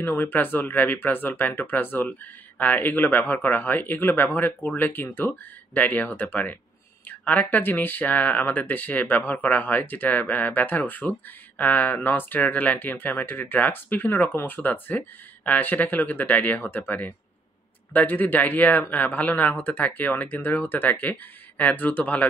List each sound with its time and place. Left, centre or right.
0.0 s speech: left